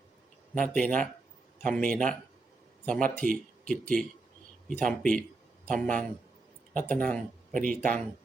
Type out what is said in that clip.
na tena dhammena samatthi kiñci, idampi dhammaṃ ratanaṃ paṇītaṃ,